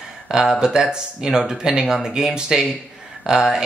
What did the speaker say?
But that's, you know, depending on the game state.